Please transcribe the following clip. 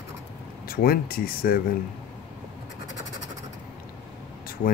27,